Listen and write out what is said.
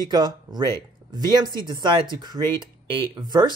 Rig. VMC decided to create a